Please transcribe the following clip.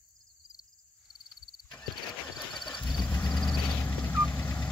(no speech)